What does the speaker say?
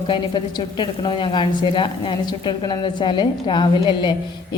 ഇനിയിപ്പോൾ ഇത് ചുട്ടെടുക്കണോ ഞാൻ കാണിച്ചു തരാം. ഞാൻ ചുട്ടെടുക്കണമെന്ന് വെച്ചാൽ രാവിലെ അല്ലേ,